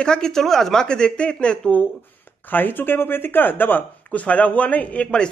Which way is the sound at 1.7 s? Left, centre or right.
Left.